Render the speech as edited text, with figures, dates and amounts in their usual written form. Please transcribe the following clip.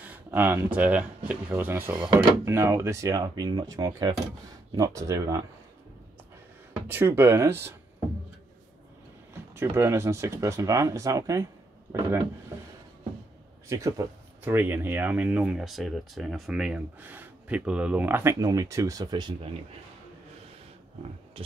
And particularly if I was in a sort of a hurry. Now, this year I've been much more careful not to do that. Two burners. Two burners and 6-person van. Is that okay? What do you think? So you could put 3 in here. I mean, normally I say that, you know, for me and people alone, I think normally 2 is sufficient anyway. Just